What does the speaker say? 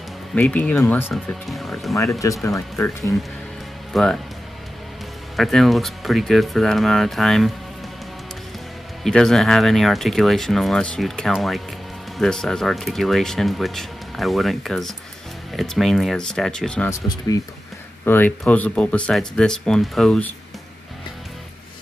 Maybe even less than 15 hours. It might have just been like 13, but I think it looks pretty good for that amount of time. He doesn't have any articulation unless you'd count like this as articulation, which I wouldn't because it's mainly as a statue. It's not supposed to be really posable besides this one pose.